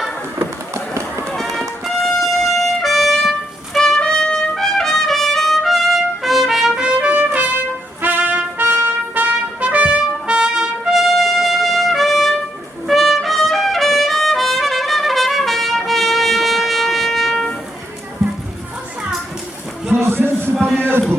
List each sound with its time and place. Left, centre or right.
0.7 s run: right
1.4 s music: centre
3.8 s trumpet: centre
8.0 s trumpet: right; by 17.5 s centre
19.9 s music: right